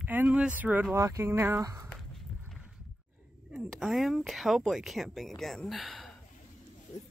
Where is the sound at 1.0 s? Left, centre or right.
Right.